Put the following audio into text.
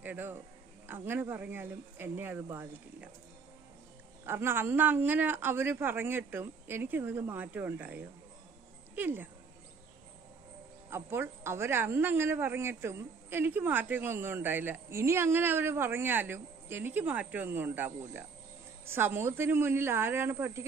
എടോ, അങ്ങനെ പറഞ്ഞാലും എന്നെ അത് ബാധിക്കില്ല. കാരണം അന്ന് അങ്ങനെ അവർ പറഞ്ഞിട്ടും എനിക്കെന്തെങ്കിലും മാറ്റം ഉണ്ടായോ? ഇല്ല. അപ്പോൾ അവരന്നങ്ങനെ പറഞ്ഞിട്ടും എനിക്ക് മാറ്റങ്ങളൊന്നും ഉണ്ടായില്ല. ഇനി അങ്ങനെ അവർ പറഞ്ഞാലും എനിക്ക് മാറ്റമൊന്നും ഉണ്ടാവൂല. സമൂഹത്തിന് മുന്നിൽ ആരാണ് പറ്റിക്ക